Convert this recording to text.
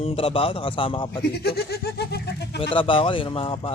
Trabaho, nakasama ka pa dito. May trabaho ka, di ka na.